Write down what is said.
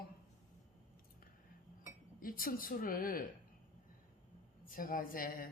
입춘추를 제가 이제